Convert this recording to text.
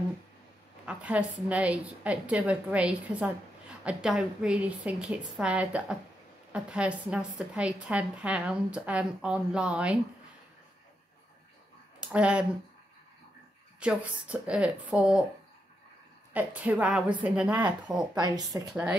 I personally do agree, because I don't really think it's fair that a person has to pay £10 online just for 2 hours in an airport, basically.